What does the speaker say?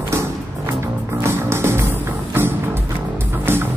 (no speech)